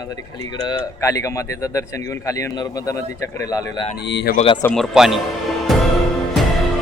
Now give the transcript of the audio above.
खाली इकडं कालिका मातेचं दर्शन घेऊन खाली नर्मदा नदीच्या कडेला आलेलो आहे आणि हे बघा समोर पाणी.